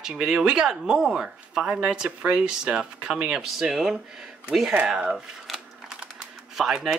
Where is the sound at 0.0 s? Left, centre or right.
Centre.